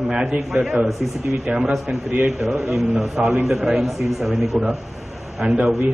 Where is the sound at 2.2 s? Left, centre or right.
Centre.